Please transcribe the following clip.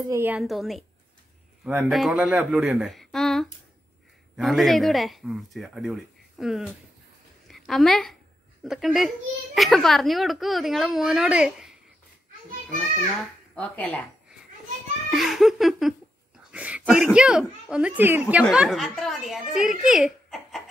ചെയ്യാൻ തോന്നി. എന്റെ അക്കൗണ്ടിലല്ലേ അപ്ലോഡ് ചെയ്യണ്ടേ? ആ, ചെയ്തൂടെ? ചെയ്യാം, അടിപൊളി. അമ്മേ എന്തൊക്കെയുണ്ട് പറഞ്ഞു കൊടുക്കൂ നിങ്ങളെ മോനോട്. ചിരിക്കൂ, ഒന്ന് ചിരിക്കപ്പ, ചിരിക്ക്.